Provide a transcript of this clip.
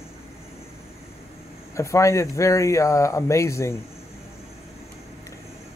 I find it very amazing.